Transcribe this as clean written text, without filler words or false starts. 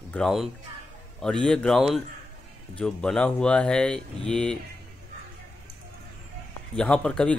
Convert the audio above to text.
Ground. और ये ground जो बना हुआ है ये यहाँ पर कभी।